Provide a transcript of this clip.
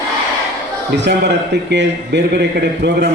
December 10ಕ್ಕೆ ಬೇರೆ ಬೇರೆ ಕಡೆ ಪ್ರೋಗ್ರಾಮ್.